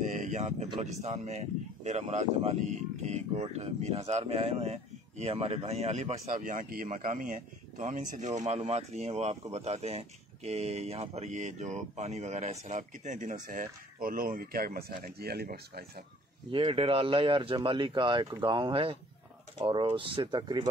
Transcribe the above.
यहाँ पे बलूचिस्तान में डेरा मुराद जमाली की गोठ मीर हज़ार में आए हुए हैं। ये हमारे भाई अली बख्श साहब यहाँ की ये मकामी हैं। तो हम इनसे जो मालूमात लिए हैं वो आपको बताते हैं कि यहाँ पर ये जो पानी वगैरह सैलाब कितने दिनों से है और लोगों के क्या मसाइल हैं। जी अली बख्श भाई साहब। ये डेरा अल्लाह यार जमाली का एक गांव है और उससे तकरीबन।